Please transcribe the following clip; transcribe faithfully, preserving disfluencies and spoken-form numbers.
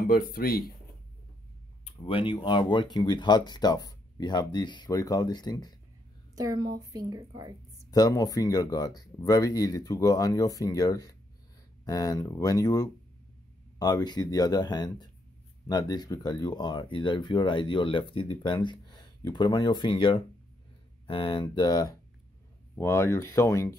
Number three, when you are working with hot stuff, we have these, what do you call these things? Thermal finger guards. Thermal finger guards. Very easy to go on your fingers. And when you, obviously the other hand, not this because you are, either if you're righty or lefty, depends. You put them on your finger, and, uh, while you're sewing,